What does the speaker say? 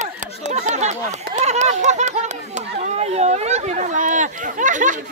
Ayo, ini la.